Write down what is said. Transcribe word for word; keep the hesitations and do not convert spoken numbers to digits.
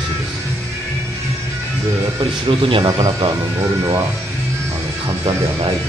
しいです。で、やっぱり素人にはなかなかあの乗るのはあの簡単ではない。